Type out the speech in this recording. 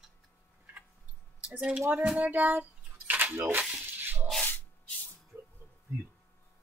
Is there water in there, Dad? No.